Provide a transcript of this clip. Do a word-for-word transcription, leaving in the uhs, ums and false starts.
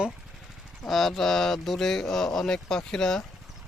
আর দূরে অনেক পাখিরা।